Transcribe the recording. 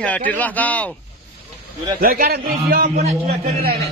Hadirlah kau. Lah, sekarang review apa nek juragan rene?